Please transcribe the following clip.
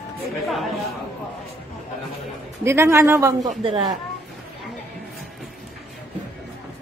Di nang ano, bangko dira.